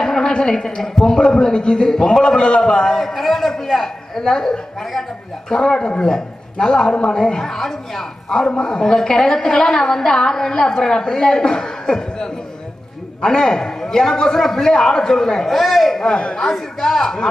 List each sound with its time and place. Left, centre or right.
0.0 s a sound: centre
0.3 s a woman's voice: left
2.9 s a man's voice: centre
15.5 s a man's voice: centre
16.0 s speech: left
16.3 s a man's voice: centre